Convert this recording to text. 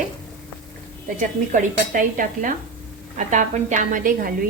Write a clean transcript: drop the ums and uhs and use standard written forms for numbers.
त्याच्यात मी कढीपत्ताही टाकला. आता आपण त्यामध्ये घालूया.